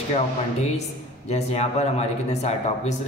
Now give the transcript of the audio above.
Of countries. जैसे यहाँ पर हमारे कितने सारे टॉपिक्स।